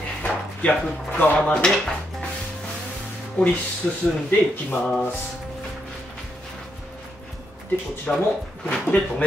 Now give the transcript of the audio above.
逆側まで折り進んでいきます。で、こちらもクリップで留め